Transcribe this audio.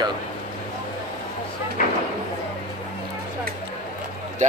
Go.